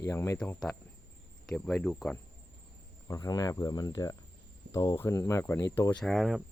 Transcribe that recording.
ยังไม่ต้องตัด เก็บไว้ดูก่อน วันข้างหน้าเผื่อมันจะ โตขึ้นมากกว่านี้โตช้านะครับ